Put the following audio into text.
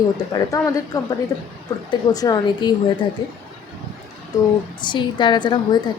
হতে পারে। তো আমাদের কোম্পানিতে প্রত্যেক বছর অনেকেই হয়ে থাকে। তো সেই তারা যারা হয়ে থাকে।